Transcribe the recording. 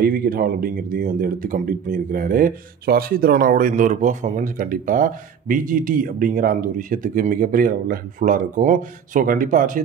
5 wicket hall அப்படிங்கிறதையும் வந்து எடுத்து கம்ப்ளீட் பண்ணியிருக்கிறாரு. ஸோ ஹர்ஷித் ராணாவோட இந்த ஒரு பெர்ஃபார்மன்ஸ் கண்டிப்பாக பிஜிடி அப்படிங்கிற அந்த ஒரு விஷயத்துக்கு மிகப்பெரிய அளவில் ஹெல்ப்ஃபுல்லாக இருக்கும். ஸோ கண்டிப்பாக ஹர்ஷித்